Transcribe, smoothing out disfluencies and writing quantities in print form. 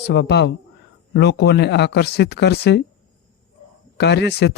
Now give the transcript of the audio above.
સ્વભાવ લોકોને આકર્ષિત કરશે. કાર્યક્ષેત્ર.